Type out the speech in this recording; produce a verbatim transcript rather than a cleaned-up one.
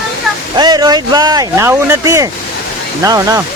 એ રોહિતભાઈ, નાવું નથી? નાવ નાવ.